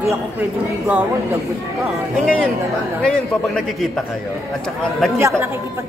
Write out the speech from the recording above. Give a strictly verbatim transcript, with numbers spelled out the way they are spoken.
Hindi ako pwedeng ligawan, lagot ka. Eh ngayon, ngayon po, pag nagkikita kayo, at saka Hindi ako nagkita, nakikipag.